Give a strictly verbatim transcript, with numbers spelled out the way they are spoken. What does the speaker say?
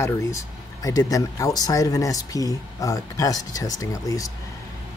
Batteries. I did them outside of an S P, uh, capacity testing at least.